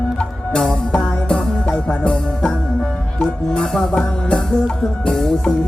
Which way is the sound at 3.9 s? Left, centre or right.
Centre.